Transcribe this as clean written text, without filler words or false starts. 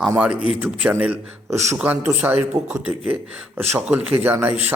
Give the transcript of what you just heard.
আমার YouTube channel Sukanta সায়ের পক্ষ থেকে সকলকে জানাই।